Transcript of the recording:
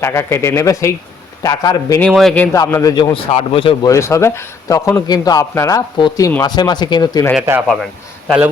টাকা কেটে নেবে। সেই টাকার বিনিময়ে কিন্তু আপনাদের যখন 60 বছর বয়স হবে তখন কিন্তু আপনারা প্রতি মাসে মাসে কিন্তু 3000 টাকা পাবেন। তাহলে।